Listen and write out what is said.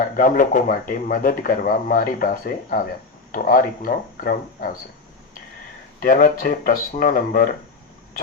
ગામ લોકો માટે મદદ કરવા મારી પાસે આવ્યા. તો આ રીતનો ક્રમ આવશે. ત્યારબાદ છે પ્રશ્ન નંબર.